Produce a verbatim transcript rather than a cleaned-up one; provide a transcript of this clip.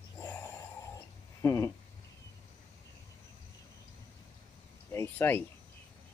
É isso aí.